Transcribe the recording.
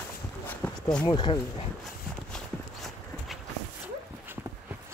Esto es muy heavy.